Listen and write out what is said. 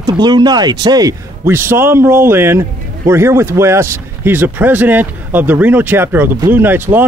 The Blue Knights. Hey, we saw them roll in. We're here with Wes. He's the president of the Reno chapter of the Blue Knights Law.